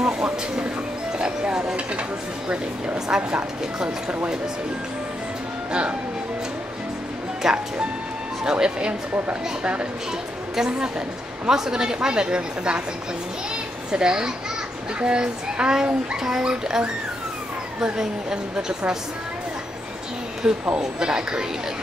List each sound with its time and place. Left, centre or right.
0.0 s vehicle: centre
1.1 s music: centre
2.4 s speech: centre
5.7 s speech: right
7.4 s a woman's voice: centre; by 9.8 s right
10.5 s a woman's voice: centre
13.9 s a woman's voice: centre
20.7 s a woman's voice: centre